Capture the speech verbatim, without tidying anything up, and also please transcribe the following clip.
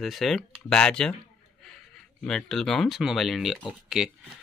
I said, badge है, Battlegrounds Mobile India. Okay.